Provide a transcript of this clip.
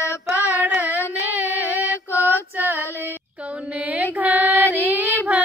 पढ़ने को चले। कौने घरी।